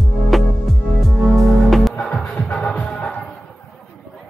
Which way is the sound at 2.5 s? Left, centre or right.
Centre.